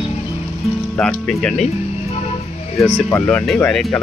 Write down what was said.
Dark pink అండి. ఇది వచ్చి పళ్ళు అండి, వైలెట్ కలర్.